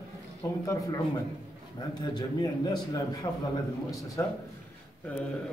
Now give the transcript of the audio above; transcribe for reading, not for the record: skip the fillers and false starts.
ومن طرف العمال، معناتها جميع الناس اللي محافظة على هذه المؤسسة.